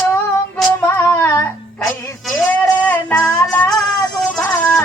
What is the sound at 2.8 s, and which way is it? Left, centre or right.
Female singing, left.